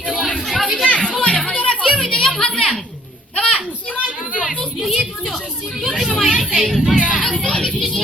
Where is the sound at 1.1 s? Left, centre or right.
Left.